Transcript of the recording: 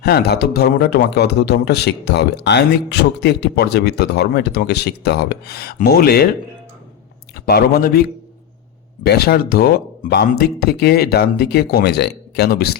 হ্যাঁ, ধাতব ধর্মটা তোমাকে, অধাতব ধর্মটা শিখতে হবে। আয়নিক শক্তি একটি পর্যাবৃত্ত ধর্ম, এটা তোমাকে শিখতে হবে। মৌলের পারমাণবিক ব্যাসার্ধ বাম দিক থেকে ডান দিকে কমে যায় কেন?